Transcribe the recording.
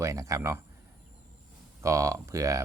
ด้วยนะครับเนาะ ก็เผื่อ